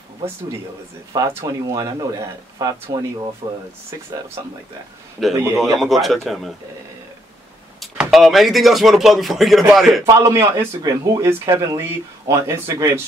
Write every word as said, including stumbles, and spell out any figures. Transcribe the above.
What studio is it? five twenty-one. I know that. five twenty off of six or something like that. But yeah, Yeah, I'm gonna go, I'm gonna go check him, man. Yeah. Um, anything else you want to plug before we get up out of here? Follow me on Instagram. Who is Kevin Lee on Instagram?